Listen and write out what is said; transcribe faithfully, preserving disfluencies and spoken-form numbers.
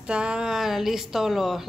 Está listo lo,